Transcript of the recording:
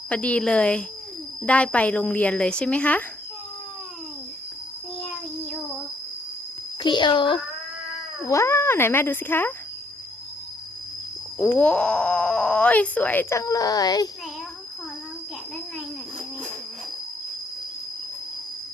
พอดีเลย ได้ไปโรงเรียนเลยใช่ไหมคะ ใช่ CLEO คลีโอ ว้าว ไหนแม่ดูสิคะ โอ้ย สวยจังเลย ไหนขอลองแกะด้านในหน่อยได้ไหมคะ